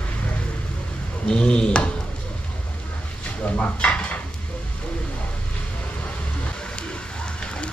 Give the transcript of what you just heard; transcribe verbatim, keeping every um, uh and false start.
นี่ ยอดมาก